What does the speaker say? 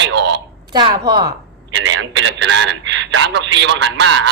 ออก จ้าพ่อ นี่แหละมันเป็นลักษณะนั้น 3 กับ 4 บางหันมา